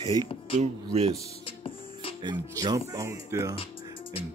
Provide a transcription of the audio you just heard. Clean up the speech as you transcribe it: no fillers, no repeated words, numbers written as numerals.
Take the risk and jump out there and